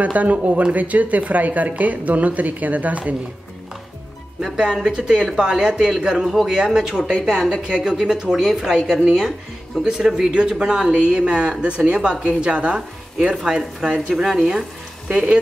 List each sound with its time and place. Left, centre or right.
0.0 s speech: right
4.8 s a woman's voice: centre
14.1 s a woman's voice: centre
15.0 s speech: right